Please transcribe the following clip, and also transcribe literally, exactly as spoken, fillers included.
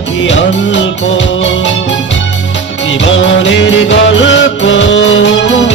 অল্প জীবনের গল্প।